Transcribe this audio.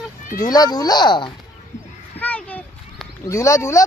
झूला झूला झूला झूला।